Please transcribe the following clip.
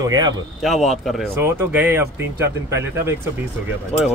हो गया अब। क्या बात कर रहे हो? 100 तो गए अब 3-4 दिन पहले थे, अब 120 हो गया भाई।